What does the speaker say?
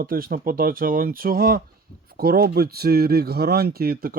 Автоматична подача ланцюга. В коробочці рік гарантії. Така.